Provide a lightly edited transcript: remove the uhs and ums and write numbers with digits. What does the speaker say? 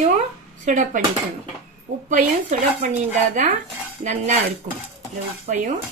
சுட பண்ணிக்கணும். உப்பையும் சுட பண்ணியிருந்தாதான் நல்லா இருக்கும். இந்த உப்பையும்.